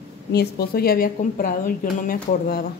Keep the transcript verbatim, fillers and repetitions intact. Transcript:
Mi esposo ya había comprado y yo no me acordaba.